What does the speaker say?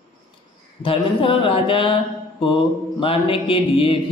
धर्मेंद्र राजा को मारने के लिए।